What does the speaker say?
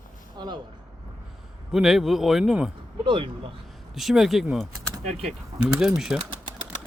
Ala var. Bu ne? Bu oyunlu mu? Bu da oyunlu bak. Dişi mi erkek mi o? Erkek. Ne güzelmiş ya.